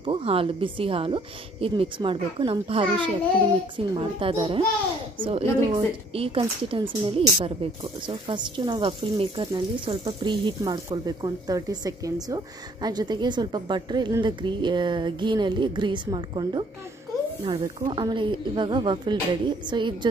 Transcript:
ಹಾಲು, ಬಿಸಿ ಹಾಲು ಇದು ಮಿಕ್ಸ್ ಮಾಡಬೇಕು. ನಮ್ಮ ಪಾರುಷಿ ಆ್ಯಕ್ಚುಲಿ ಮಿಕ್ಸಿಂಗ್ ಮಾಡ್ತಾ ಇದ್ದಾರೆ. ಸೊ ಇದು ಈ ಕನ್ಸಿಸ್ಟೆನ್ಸಿನಲ್ಲಿ ಬರಬೇಕು. ಸೊ ಫಸ್ಟು ನಾವು ವಫಿಲ್ ಮೇಕರ್ನಲ್ಲಿ ಸ್ವಲ್ಪ ಪ್ರೀ ಹೀಟ್ ಮಾಡ್ಕೊಳ್ಬೇಕು ಒಂದು 30 ಸೆಕೆಂಡ್ಸು. ಅದ್ರ ಜೊತೆಗೆ ಸ್ವಲ್ಪ ಬಟ್ರ್ ಇಲ್ಲಿಂದ ಗೀನಲ್ಲಿ ಗ್ರೀಸ್ ಮಾಡಿಕೊಂಡು ಮಾಡಬೇಕು. ಆಮೇಲೆ ಇವಾಗ ವಫಿಲ್ ರೆಡಿ. ಸೊ ಇದ್ರ.